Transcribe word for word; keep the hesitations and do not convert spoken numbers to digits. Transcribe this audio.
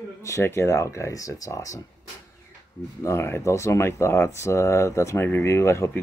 Check it out, guys. It's awesome. All right, those are my thoughts. Uh, that's my review. I hope you